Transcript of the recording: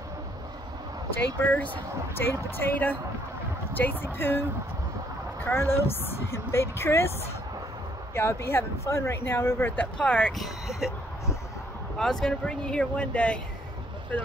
Japers, Jada Potato, JC Pooh, Carlos, and baby Chris. Y'all be having fun right now over at that park. I was gonna bring you here one day, but for the